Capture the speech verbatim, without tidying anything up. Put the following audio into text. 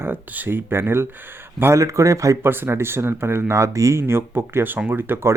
সেই panel violet করে five percent additional panel না দিয়েই নিয়োগ প্রক্রিয়া সংগঠিত করে।